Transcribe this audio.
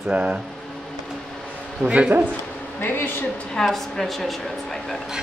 Hoe vind je het? Maybe you should have Spreadshirt shirts like that.